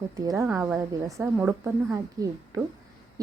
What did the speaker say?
ಆ ದಿವಸ ಮುಡುಪನ್ನು ಹಾಕಿ ಇಟ್ಟು.